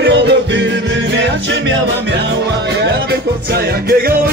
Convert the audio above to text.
Gdybym ja cię miała, miała, ja bym chłopca jakiego.